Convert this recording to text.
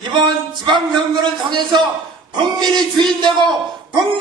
이번 지방선거를 통해서 국민이 주인되고.